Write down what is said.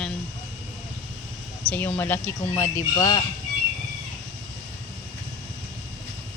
Sa yung malaki kong madiba.